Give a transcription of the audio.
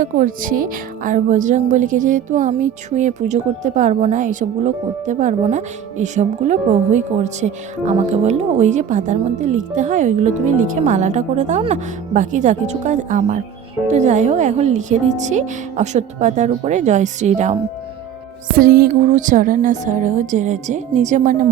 করছি। আর বজরংবলীকে যেহেতু আমি ছুঁয়ে পুজো করতে পারবো না, এসবগুলো করতে পারবো না, এসবগুলো প্রভুই করছে। আমাকে বললো ওই যে পাতার মধ্যে লিখতে হয় ওইগুলো তুমি লিখে মালাটা করে দাও না, বাকি যা কিছু কাজ আমার। তো যাই হোক, এখন লিখে দিচ্ছি অশ্বত্থ পাতার উপরে জয় শ্রীরাম। শ্রী গুরু চরণ সরোজ রজে নিজ মন।